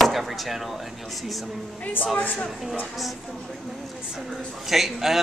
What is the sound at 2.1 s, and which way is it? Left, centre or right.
Speech, left.